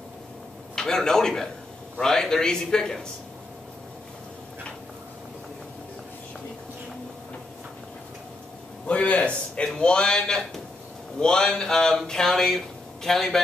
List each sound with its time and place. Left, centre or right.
0.7 s a man's voice: centre
8.8 s a sound: left
9.8 s a man's voice: centre